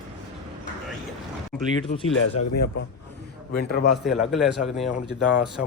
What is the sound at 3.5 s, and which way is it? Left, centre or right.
Speech, left.